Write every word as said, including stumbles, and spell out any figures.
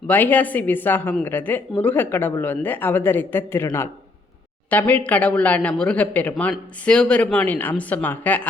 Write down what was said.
வைகாசி விசாகம்ங்கிறது முருகக் கடவுள் வந்து அவதரித்த திருநாள். தமிழ் கடவுளான முருகப்பெருமான் சிவபெருமானின் அம்சமாக.